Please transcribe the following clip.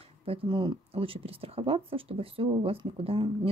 Поэтому лучше перестраховаться, чтобы все у вас никуда не